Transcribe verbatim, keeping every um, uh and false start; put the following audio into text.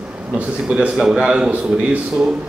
No sé si podrías elaborar algo sobre eso.